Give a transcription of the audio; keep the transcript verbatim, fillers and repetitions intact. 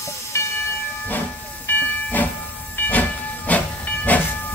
(no speech)